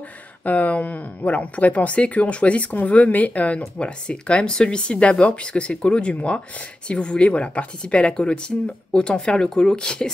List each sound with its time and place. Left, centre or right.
0.5 s speech: left; by 10.1 s centre